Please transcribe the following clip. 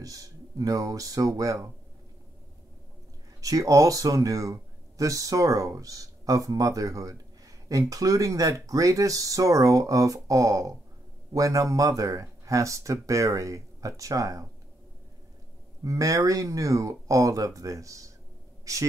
Know so well. She also knew the sorrows of motherhood, including that greatest sorrow of all, when a mother has to bury a child. Mary knew all of this. She